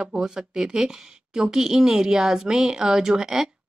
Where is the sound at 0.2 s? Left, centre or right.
Centre.